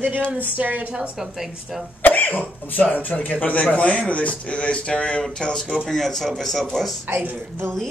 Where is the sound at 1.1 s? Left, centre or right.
Centre.